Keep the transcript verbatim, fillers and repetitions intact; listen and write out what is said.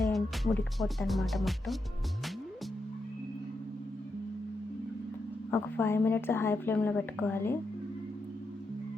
ఉడికిపోద్ది అనమాట మొత్తం. ఒక five minutes high ఫ్లేమ్లో పెట్టుకోవాలి.